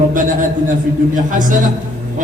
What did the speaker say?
Rabbana atina fid dunya hasanah.